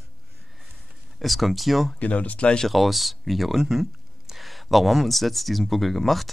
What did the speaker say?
Es kommt hier genau das gleiche raus wie hier unten. Warum haben wir uns jetzt diesen Buckel gemacht?